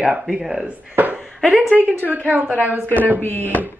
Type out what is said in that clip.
Up because I didn't take into account that I was gonna be